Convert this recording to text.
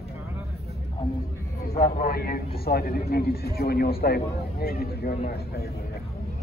And is that why you decided it needed to join your stable? It needed to join my stable, yeah.